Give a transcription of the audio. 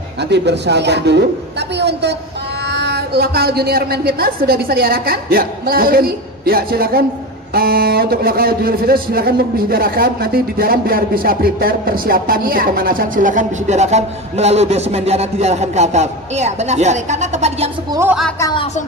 Nanti bersabar dulu. Tapi untuk lokal junior men fitness sudah bisa diarahkan? Ya, melalui mungkin, ya silakan. Untuk lokal junior fitness silakan mungkin bisa diarahkan nanti di dalam biar bisa prepare persiapan untuk pemanasan, silakan bisa diarahkan melalui basement dia, nanti diarahkan ke atas. Iya, benar sekali. Karena tepat di jam 10 akan langsung.